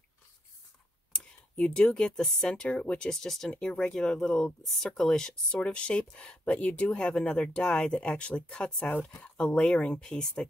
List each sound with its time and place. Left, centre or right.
1.1 s speech: centre
3.5 s speech: centre
7.1 s speech: centre